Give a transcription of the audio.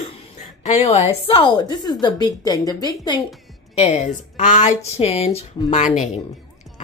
Anyway, so this is the big thing. The big thing is I changed my name.